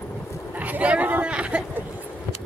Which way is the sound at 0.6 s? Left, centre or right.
Right.